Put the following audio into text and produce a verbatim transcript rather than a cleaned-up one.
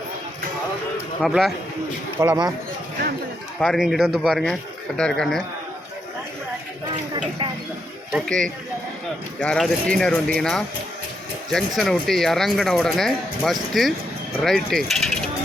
மாப்பிள்ள, போகலாமா? பாருங்க, இங்கிட்ட வந்து பாருங்கள், கரெக்டாக இருக்கான்னு. ஓகே, யாராவது டி நகர் வந்தீங்கன்னா ஜங்ஷனை விட்டு இறங்குன உடனே ஃபஸ்ட்டு ரைட்டு.